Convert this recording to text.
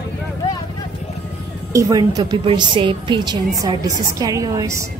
Even though people say pigeons are disease carriers,